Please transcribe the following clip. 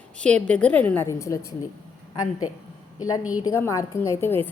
Shape దగ్గర 2.5 ఇంచులు వచ్చింది. అంతే. ఇలా నీట్గా మార్కింగ్ అయితే వేసి.